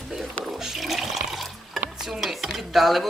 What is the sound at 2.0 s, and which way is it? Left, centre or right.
Speech, centre.